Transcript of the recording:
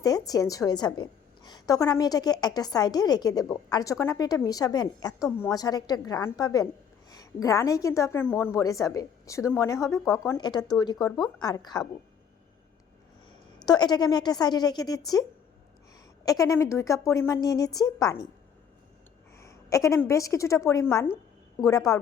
Change হয়ে যাবে। তখন আমি এটাকে একটা সাইডে রেখে দেব। আর যখন আপনি এটা মিশাবেন, এত মজার একটা ঘ্রাণ পাবেন, ঘ্রাণেই কিন্তু আপনার মন ভরে যাবে। শুধু মনে হবে কখন এটা তৈরি করব আর খাবো। তো এটাকে আমি একটা সাইডে রেখে দিচ্ছি। এখানে আমি 2 কাপ পরিমাণ নিয়ে নিচ্ছি পানি। এখানে বেশ কিছুটা পরিমাণ গুঁড়া পাউডার।